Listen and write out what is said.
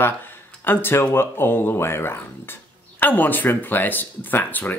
until we're all the way around. And once we're in place, that's what it